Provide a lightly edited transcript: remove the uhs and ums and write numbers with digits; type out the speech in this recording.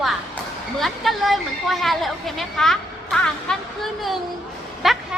เหมือนกันเลยเหมือน forehand เลยโอเคไหมคะ ต่างกันคือ1แบ็คแฮ